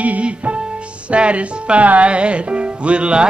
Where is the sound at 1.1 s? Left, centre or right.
Right.